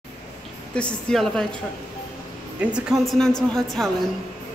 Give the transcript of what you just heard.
This is the elevator at Intercontinental Hotel in